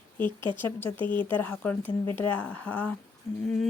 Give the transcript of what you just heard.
ಈ ಕೆಚಪ್ ಜೊತೆಗೆ ಈ ಥರ ಹಾಕ್ಕೊಂಡು ತಿಂದುಬಿಟ್ರೆ ಆಹಾ.